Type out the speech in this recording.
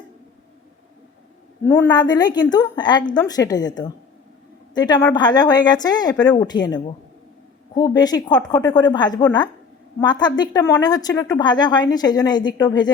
নুন না দিলেই কিন্তু একদম সেটে যেত। তো এটা আমার ভাজা হয়ে গেছে, এরপরে উঠিয়ে নেব। খুব বেশি খটখটে করে ভাজবো না, মাথার দিকটা মনে হচ্ছিলো একটু ভাজা হয়নি, সেই জন্য এই দিকটাও ভেজে।